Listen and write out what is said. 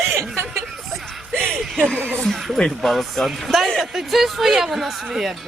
Виїбало в кадр. Данька, танцюй своє, вона своє.